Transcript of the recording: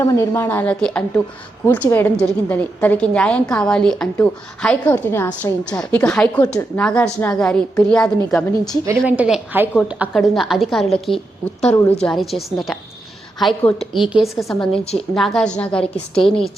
నిర్మాణాలకి అంటూ కూల్చివేయడం జరిగిందని, తనకి న్యాయం కావాలి అంటూ హైకోర్టుని ఆశ్రయించారు. ఇక హైకోర్టు నాగార్జున గారి ఫిర్యాదుని గమనించి వెంటనే హైకోర్టు అక్కడున్న అధికారులకి ఉత్తర్వులు జారీ చేసిందట. హైకోర్టు ఈ కేసుకు సంబంధించి నాగార్జున గారికి స్టేని.